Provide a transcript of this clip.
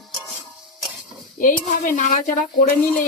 এইভাবে নাড়াচাড়া করে নিলে।